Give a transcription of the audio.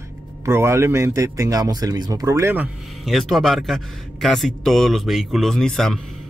Probablemente tengamos el mismo problema. Esto abarca casi todos los vehículos Nissan.